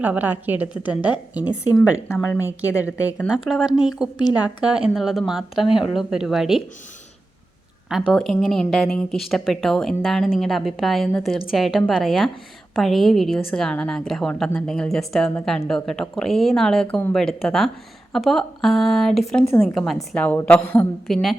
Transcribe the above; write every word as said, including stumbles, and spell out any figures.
ഫ്ലവറാക്കി എടുത്തിട്ടുണ്ട്. ഇനി സിമ്പിൾ, നമ്മൾ മേക്ക് ചെയ്തെടുത്തേക്കുന്ന ഫ്ലവറിനെ ഈ കുപ്പിയിലാക്കുക എന്നുള്ളത് മാത്രമേ ഉള്ളൂ പരിപാടി. അപ്പോൾ എങ്ങനെയുണ്ട്, നിങ്ങൾക്ക് ഇഷ്ടപ്പെട്ടോ, എന്താണ് നിങ്ങളുടെ അഭിപ്രായം എന്ന് തീർച്ചയായിട്ടും പറയുക. പഴയ വീഡിയോസ് കാണാൻ ആഗ്രഹമുണ്ടെന്നുണ്ടെങ്കിൽ ജസ്റ്റ് അതൊന്ന് കണ്ടു കേട്ടോ. കുറേ നാളുകൾക്ക് മുമ്പ് എടുത്തതാണ്. അപ്പോൾ ഡിഫറൻസ് നിങ്ങൾക്ക് മനസ്സിലാവും കേട്ടോ. പിന്നെ.